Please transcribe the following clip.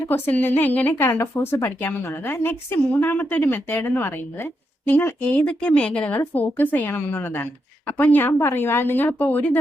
ക്വസ്റ്റ്യനിൽ നിന്ന് എങ്ങനെ കറണ്ട് അഫയേഴ്സ് പഠിക്കാമെന്നുള്ളത്. നെക്സ്റ്റ് മൂന്നാമത്തെ ഒരു മെത്തേഡ് എന്ന് പറയുന്നത് നിങ്ങൾ ഏതൊക്കെ മേഖലകൾ ഫോക്കസ് ചെയ്യണമെന്നുള്ളതാണ്. അപ്പം ഞാൻ പറയുക, നിങ്ങളിപ്പോൾ ഒരു